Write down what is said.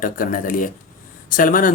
अटक करण्यात आली आहे. सलमान.